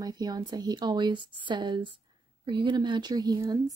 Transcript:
My fiance, he always says, are you gonna match your hands?